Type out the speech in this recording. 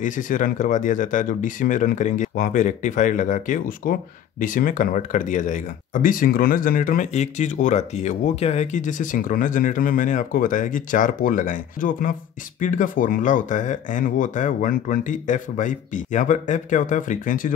AC से run करवा दिया जाता है, जो डीसी में रन करेंगे वहाँ पे रेक्टिफायर लगा के उसको डीसी में कन्वर्ट कर दिया जाएगा। अभी सिंक्रोनस जनरेटर में एक चीज़ और आती है, वो क्या है कि जैसे सिंक्रोनस जनरेटर में मैंने आपको बताया कि 4 पोल लगाएं, जो अपना स्पीड का फॉर्मूला होता है एन, वो होता है 120 F/P। यहाँ पर एफ क्या होता है, फ्रीक्वेंसी जो।